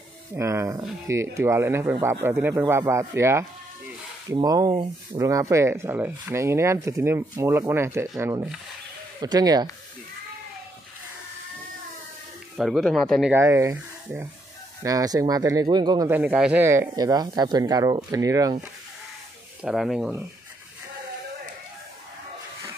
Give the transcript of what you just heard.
Nah, diwalekne ping papat, berarti ping papat ya. Iki mau urung apik soalnya. Nek ngene kan dadine mulek meneh dek nganune. Mudeng ya? Bar kuwi terus mateni kae ya. Nah, sing mateni kuwi engko ngenteni kae sik ya toh, kae ben karo ben ireng. Carane ngono.